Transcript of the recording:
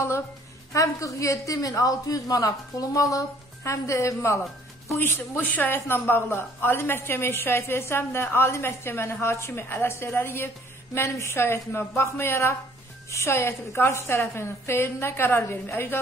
Alıb, həm 47.600 manat pulumu alıb, həm də evimi alıb. Bu şikayətlə bağlı Ali Məhkəməyə şikayət versəm də, Ali Məhkəmənin hakimi Ələsgər Əliyev mənim şikayətimə baxmayaraq şikayəti qarşı tərəfin xeyrinə qərar vermir.